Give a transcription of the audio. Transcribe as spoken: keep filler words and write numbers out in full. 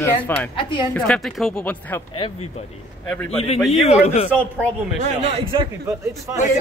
That's fine. At the end, Because Captain Cobra wants to help everybody. Everybody. but Even you. You are the sole problem, Right, no, exactly, but it's fine.